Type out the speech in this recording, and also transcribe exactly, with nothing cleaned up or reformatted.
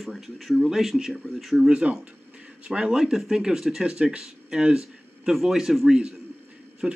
The true relationship or the true result. So I like to think of statistics as the voice of reason. So it's